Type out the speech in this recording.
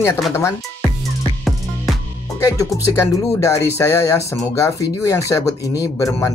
Ya teman-teman. Oke, cukup sekian dulu dari saya ya. Semoga video yang saya buat ini bermanfaat.